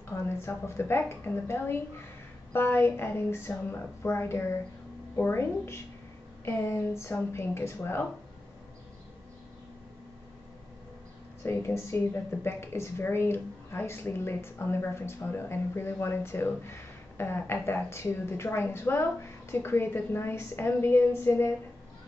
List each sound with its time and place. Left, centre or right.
0.1 s a woman's voice: left
11.4 s a woman's voice: left